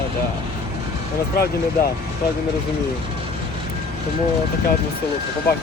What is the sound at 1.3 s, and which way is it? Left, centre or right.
Speech, left.